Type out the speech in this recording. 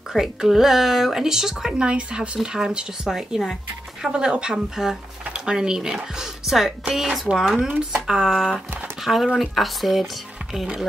Create glow, and it's just quite nice to have some time to just like, you know, have a little pamper on an evening. So these ones are hyaluronic acid in